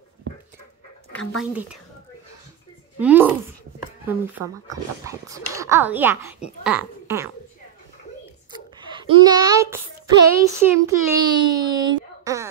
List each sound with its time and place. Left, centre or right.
3.0 s a child's voice: centre
8.5 s a child's voice: centre